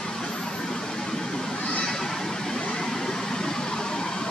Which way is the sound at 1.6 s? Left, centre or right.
Centre.